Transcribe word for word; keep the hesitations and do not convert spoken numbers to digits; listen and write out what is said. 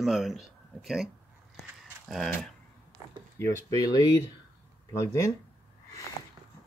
The moment, okay. Uh, U S B lead plugged in.